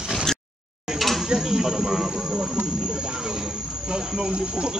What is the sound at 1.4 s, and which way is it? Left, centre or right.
Speech, centre.